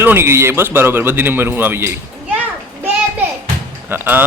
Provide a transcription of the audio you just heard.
નીકળી જાય બસ, બરોબર, બધી નંબર હું આવી જાય. બે બે. હા.